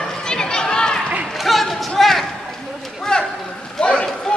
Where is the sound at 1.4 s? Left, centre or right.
Centre.